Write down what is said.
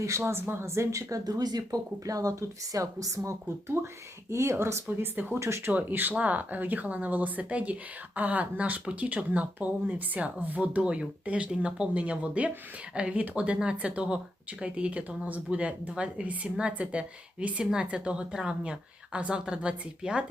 Йшла з магазинчика, друзі, покупляла тут всяку смакоту і розповісти хочу, що їхала на велосипеді, а наш потічок наповнився водою. Тиждень наповнення води від 11, чекайте, яке то в нас буде, 18 травня, а завтра 25.